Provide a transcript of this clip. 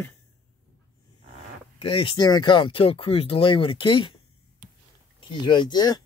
Okay, steering column, tilt, cruise, delay with a key. Key's right there.